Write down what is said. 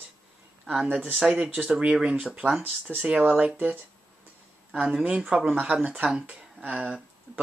And I decided just to rearrange the plants to see how I liked it. And the main problem I had in the tank